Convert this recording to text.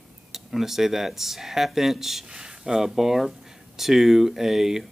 I'm going to say that's half inch barb to a